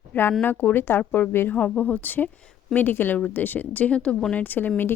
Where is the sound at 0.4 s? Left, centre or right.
Left; by 4.4 s centre.